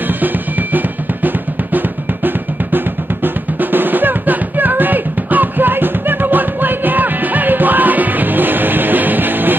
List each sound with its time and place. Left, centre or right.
0.2 s drum: right
3.5 s music: right